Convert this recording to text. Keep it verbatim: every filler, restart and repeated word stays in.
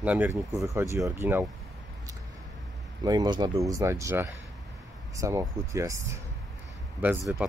Na mierniku wychodzi oryginał. No i można by uznać, że samochód jest bezwypadkowy.